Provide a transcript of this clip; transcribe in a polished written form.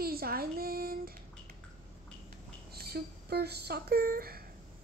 Island, Super Soccer.